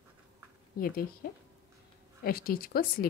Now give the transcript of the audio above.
ये देखिए स्टिच को स्लिप।